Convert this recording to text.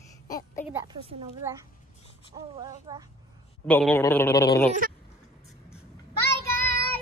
Look at that person over there. Over there. Bye, guys!